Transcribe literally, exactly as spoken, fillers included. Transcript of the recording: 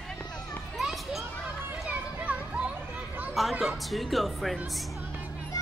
I got two girlfriends.